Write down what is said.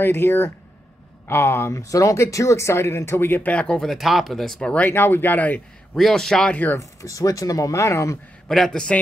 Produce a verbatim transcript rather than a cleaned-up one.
Right here. Um, so don't get too excited until we get back over the top of this. But right now we've got a real shot here of switching the momentum, but at the same